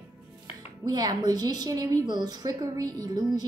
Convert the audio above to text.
We have Magician in reverse, trickery, illusion.